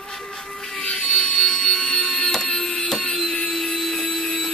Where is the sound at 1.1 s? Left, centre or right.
Left.